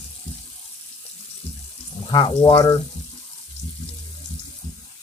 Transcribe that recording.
Some hot water.